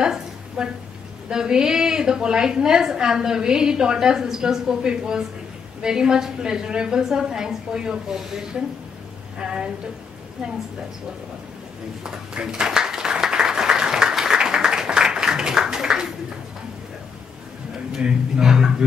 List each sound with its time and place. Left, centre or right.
0.0 s a sound: centre
1.3 s a woman's voice: centre
12.0 s applause: centre
17.9 s a woman's voice: centre